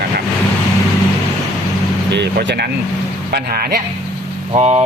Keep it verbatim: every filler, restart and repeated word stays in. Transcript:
นะครับ โอเคเพราะฉะนั้นปัญหาเนี้ย พอ